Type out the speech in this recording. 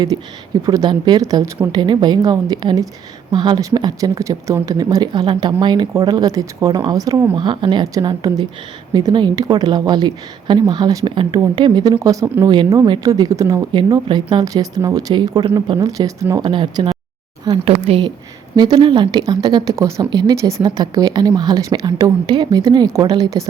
ఇప్పుడు దాని పేరు తలుచుకుంటేనే భయంగా ఉంది అని మహాలక్ష్మి అర్చనకు చెప్తూ ఉంటుంది. మరి అలాంటి అమ్మాయిని కోడలుగా తెచ్చుకోవడం అవసరమా మహా అని అర్చన అంటుంది. మిథున ఇంటి కోడలు అవ్వాలి అని మహాలక్ష్మి అంటూ ఉంటే, మిథున కోసం నువ్వు ఎన్నో మెట్లు దిగుతున్నావు, ఎన్నో ప్రయత్నాలు చేస్తున్నావు, చేయకూడని పనులు చేస్తున్నావు అని అర్చన అంటుంది. మిథున లాంటి అందగత్తె కోసం ఎన్ని చేసినా తక్కువే అని మహాలక్ష్మి అంటూ ఉంటే, మిథున నీ కోడలైతే.